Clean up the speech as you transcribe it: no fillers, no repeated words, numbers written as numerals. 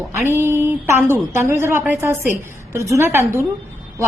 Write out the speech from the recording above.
आणि तांदूळ जर वापरायचा असेल तर जुना तांदूळ.